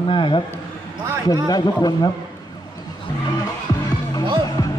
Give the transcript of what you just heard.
หน้าครับ เก่งได้ทุกคนครับ